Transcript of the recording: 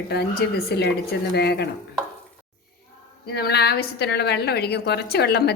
5 വിസിലടിച്ചൊന്ന് വേകണം. ഇനി നമ്മൾ ആവശ്യത്തിനുള്ള വെള്ളം ഒഴിക്കും. കുറച്ച് വെള്ളം മതി.